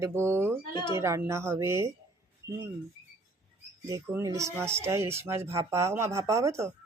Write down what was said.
কাটবো, কেটে রান্না হবে। দেখুন ইলিশ মাছটা, ইলিশ মাছ ভাপা। ওমা ভাপা হবে তো?